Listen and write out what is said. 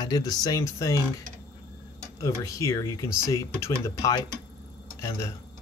I did the same thing over here. You can see between the pipe and the